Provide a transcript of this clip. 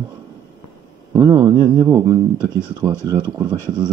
No, nie byłoby takiej sytuacji, że ja tu kurwa siedzę z